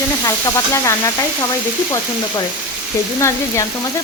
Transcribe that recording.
জন্য হালকা পাতলা রান্নাটাই সবাই বেশি পছন্দ করে, সেই জন্য আজকে জ্যান্ত মাছের।